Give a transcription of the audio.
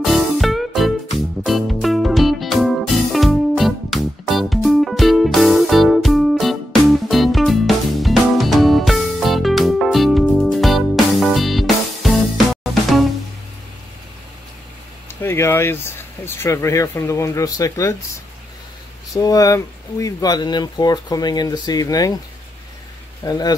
Hey guys, it's Trevor here from the Wonder of Cichlids. So we've got an import coming in this evening, and as